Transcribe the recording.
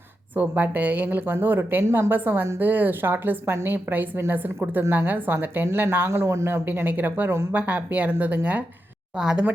So but எங்களுக்கு வந்து ஒரு 10 மெம்பர்ஸை வந்து ஷார்ட் லிஸ்ட் பண்ணி ப்ரைஸ் வின்னர்ஸ்னு கொடுத்துருந்தாங்க. ஸோ அந்த 10ல் நாங்களும் ஒன்று அப்படின்னு நினைக்கிறப்ப ரொம்ப ஹாப்பியாக இருந்ததுங்க. ஸோ அது மட்டும்.